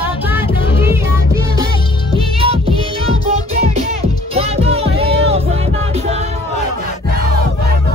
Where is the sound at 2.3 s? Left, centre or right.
Centre.